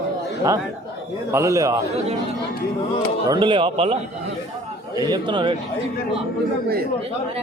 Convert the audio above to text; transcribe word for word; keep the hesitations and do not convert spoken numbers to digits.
ఆ? పళ్ళు లేవా? రెండు లేవా పళ్ళు? ఏం చెప్తున్నావు రేట్?